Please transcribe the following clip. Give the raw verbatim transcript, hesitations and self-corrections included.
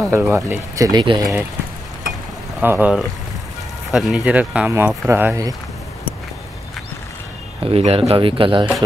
वाले चले गए हैं और फर्नीचर का काम ऑफ रहा है। अभी इधर का भी कलर।